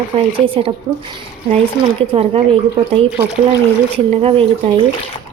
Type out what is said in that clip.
Fry చేసేటప్పుడు rice మనకి త్వరగా వేగిపోతాయి, పప్పులు అనేది చిన్నగా వేగుతాయి.